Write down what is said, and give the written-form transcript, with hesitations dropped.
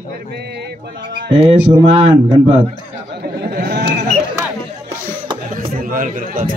ए सुरमान Ganpat.